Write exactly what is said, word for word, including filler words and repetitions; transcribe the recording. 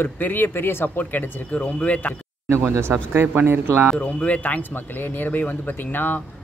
ஒரு பெரிய பெரிய சப்போர்ட் கிடச்சிருக்கு. ரொம்பவே இன்னும் கொஞ்சம் சப்ஸ்கிரைப் பண்ணியிருக்கலாம். ரொம்பவே thanks மக்களே. நியர்பை வந்து பார்த்திங்கன்னா.